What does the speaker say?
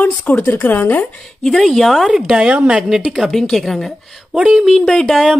கொடுத்துருக்குறாங்க. இதில் யார் டயாமேக்னெட்டிக் அப்படின்னு கேட்குறாங்க. What do you mean by dia?